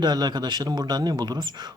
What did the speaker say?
Değerli arkadaşlarım, buradan ne buluruz?